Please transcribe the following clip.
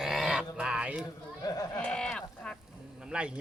บหลาย แซ่บคัก น้ำลาย